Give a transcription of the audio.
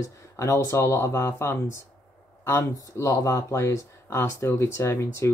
And also a lot of our fans and a lot of our players are still determined to